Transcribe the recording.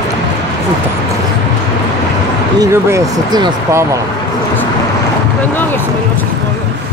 I tako. I Ljube, jesi ti naspavala? Pa noge su me noćas bolile.